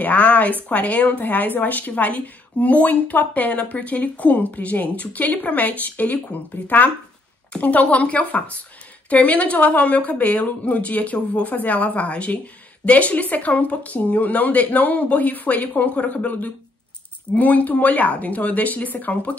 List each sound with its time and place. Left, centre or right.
0.0 s a woman's voice: left